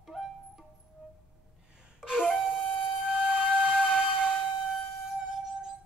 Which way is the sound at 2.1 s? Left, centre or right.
Centre.